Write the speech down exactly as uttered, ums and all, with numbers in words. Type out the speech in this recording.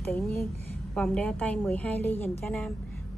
Tự nhiên, vòng đeo tay mười hai ly dành cho nam.